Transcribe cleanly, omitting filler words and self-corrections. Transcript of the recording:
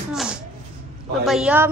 हाँ। तो भैया।